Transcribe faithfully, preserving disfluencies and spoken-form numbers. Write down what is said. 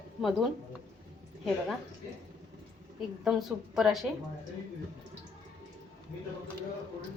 मधून. हे बघा, एकदम सुपर असे.